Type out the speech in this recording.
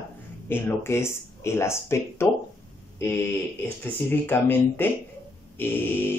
En lo que es el aspecto específicamente.